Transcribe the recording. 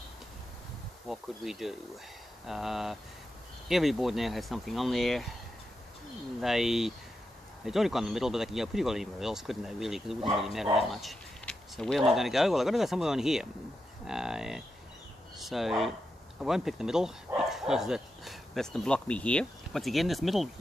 What could we do? Every board now has something on there. They don't go in the middle, but they can go pretty well anywhere else, couldn't they, really? Because it wouldn't really matter that much. So where am I going to go? Well, I've got to go somewhere on here. So I won't pick the middle because that's to block me here. Once again, this middle